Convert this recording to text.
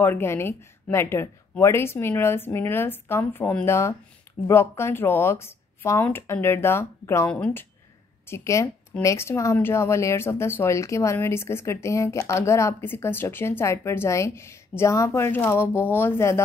Organic matter. What is minerals? Minerals come from the broken rocks found under the ground. ठीक है, next हम जो है layers of the soil के बारे में डिस्कस करते हैं कि अगर आप किसी कंस्ट्रक्शन साइट पर जाएं जहाँ पर जो है वो बहुत ज़्यादा।